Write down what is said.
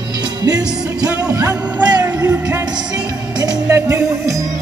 Mistletoe hung where you can see in that new.